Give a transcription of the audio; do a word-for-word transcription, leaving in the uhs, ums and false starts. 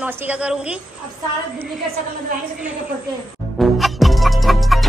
मौसी का करूंगी। अब सारे डुप्लीकेट शक्ल नजर आएंगे सबके मेकअप करते हैं।